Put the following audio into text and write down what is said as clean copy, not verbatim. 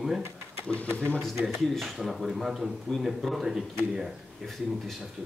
Ότι το θέμα της διαχείρισης των απορριμμάτων, που είναι πρώτα και κύρια ευθύνη της